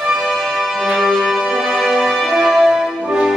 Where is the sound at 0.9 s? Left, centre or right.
Centre.